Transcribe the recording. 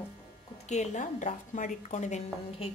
ಕುತ್ತಿಗೆ ಎಲ್ಲ ಡ್ರಾಫ್ಟ್ ಮಾಡಿ ಇಟ್ಕೊಂಡಿದ್ದೇನೆ, ನನಗೆ ಹೇಗೆ.